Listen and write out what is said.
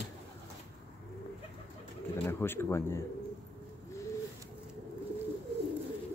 کتنے خشک بننے ہیں۔